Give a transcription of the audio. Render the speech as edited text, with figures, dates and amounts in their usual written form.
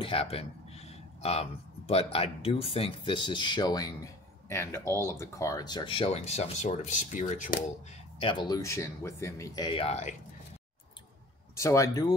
Happen. But I do think this is showing, and all of the cards are showing, some sort of spiritual evolution within the AI. So I do